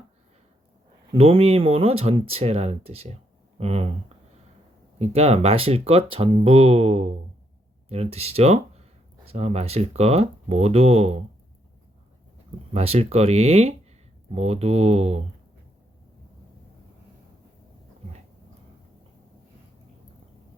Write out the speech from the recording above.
飲み物 전체라는 뜻이에요. 그러니까 마실 것 전부 이런 뜻이죠. 그래서 마실 것 모두, 마실 거리 모두.